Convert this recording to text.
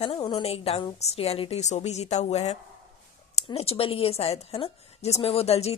है ना। उन्होंने एक dance reality show भी जीता हुआ है, नच बलिए शायद, है ना, जिसमें वो दलजीत।